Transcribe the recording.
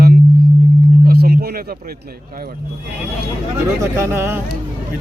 संपवण्याचा प्रयत्न आहे, काय वाटतं? विरोधकांना.